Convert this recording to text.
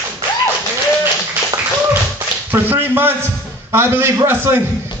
For 3 months, I believe wrestling.